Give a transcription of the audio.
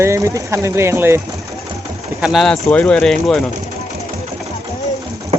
มีที่คันแรงๆเลย ที่คันนั้นน่ะสวยด้วยแรงด้วยนน